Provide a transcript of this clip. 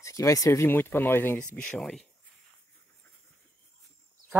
Esse aqui vai servir muito pra nós ainda, esse bichão aí.